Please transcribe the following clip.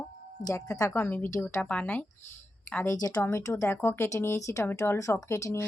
দেখতে থাকো, আমি ভিডিওটা বানাই। আর এই যে টমেটো দেখো কেটে নিয়েছি, টমেটো আলু সব কেটে নিয়ে।